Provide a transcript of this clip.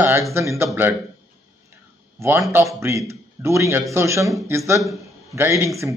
Oxygen in the blood. Want of breath during exertion is the guiding symptom.